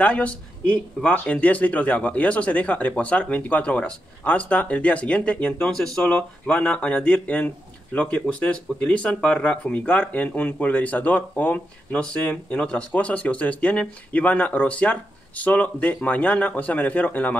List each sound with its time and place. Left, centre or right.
0.0 s speech: centre